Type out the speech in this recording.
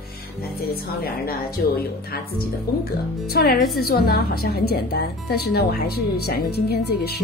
哎，这个窗帘呢就有它自己的风格。窗帘的制作呢好像很简单，但是呢，我还是想用今天这个视。